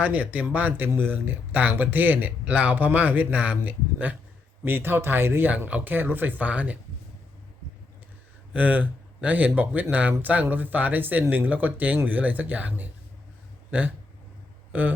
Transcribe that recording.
เนี่ยเต็มบ้านเต็มเมืองเนี่ยต่างประเทศเนี่ยลาวพม่าเวียดนามเนี่ยนะมีเท่าไทยหรือยังเอาแค่รถไฟฟ้าเนี่ย เออนะเห็นบอกเวียดนามสร้างรถไฟฟ้าได้เส้นหนึ่งแล้วก็เจ๊งหรืออะไรสักอย่างเนี่ย นะ เออ